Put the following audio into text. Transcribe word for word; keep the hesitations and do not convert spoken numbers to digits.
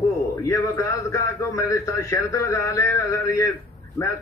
ये वकास का को मेरे साथ शर्त लगा ले, अगर ये मैं।